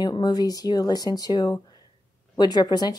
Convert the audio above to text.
Movies you listen to would represent.